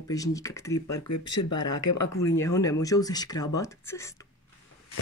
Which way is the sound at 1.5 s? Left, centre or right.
Centre.